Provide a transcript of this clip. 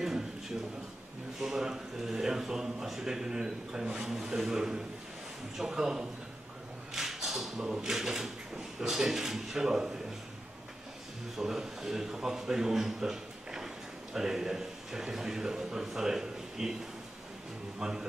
Değil mi? Şey olarak. Nüfus olarak en son aşure günü kaymakamımız da gördü. Çok kalabalıktı. Çok kalabalık. Yaklaşık 4-5 bin kişi vardı yani. Nüfus olarak Kapaklı'da yoğunlukta Aleviler, Çerkezköy'de de var, tabii Saray'da, Manika.